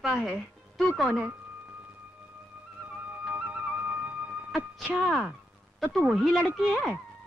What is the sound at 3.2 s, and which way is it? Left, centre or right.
Music, centre.